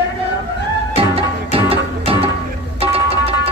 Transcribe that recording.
(no speech)